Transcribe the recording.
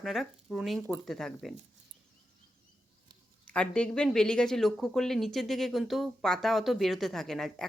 আপনারা প্রুনিং করতে থাকবেন। আর দেখবেন বেলি গাছে লক্ষ্য করলে নিচের দিকে কিন্তু পাতা অত বেরোতে থাকে না।